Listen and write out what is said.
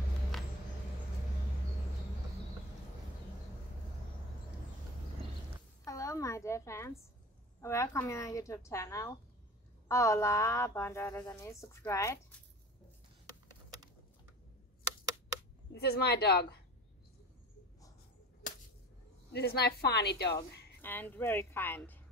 Hello my dear friends, welcome to my YouTube channel. Hola, Bandar, subscribe. This is my dog. This is my funny dog and very kind.